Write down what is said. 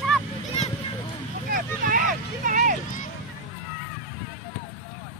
Oke, pindah, pindah.